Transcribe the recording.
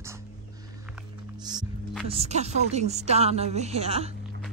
The scaffolding's down over here.